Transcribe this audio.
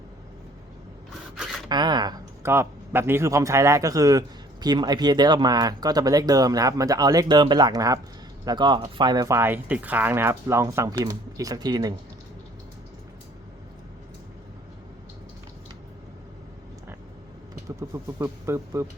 ก็แบบนี้คือพร้อมใช้แล้วก็คือพิมพ์ IP address ออกมาก็จะเป็นเลขเดิมนะครับ มันจะเอาเลขเดิมเป็นหลักนะครับ แล้วก็ไฟล์ Wi-Fi ติดค้างนะครับ ลองสั่งพิมพ์อีกสักทีหนึ่ง ปึ๊บปึ๊บปึ๊บปึ๊บปึ๊บปึ๊บ